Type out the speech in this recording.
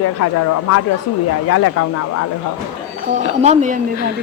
တဲ့အခါကျတော့အမအတွက်ဆုတွေကရလက်ကောင်းတာပါလို့ဟုတ်။ ဟောအမမေရဲ့မေခွန်ဒီ။